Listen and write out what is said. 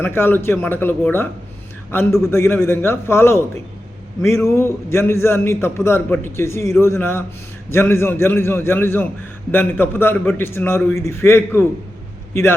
వెనకాల వచ్చే మడకలు కూడా అందుకు తగిన విధంగా ఫాలో అవుతాయి. మీరు జర్నలిజాన్ని తప్పుదారి పట్టించేసి ఈ రోజున journalism journalism journalism దాన్ని తప్పుదారి పట్టిస్తున్నారు, ఇది ఫేకు, ఇది.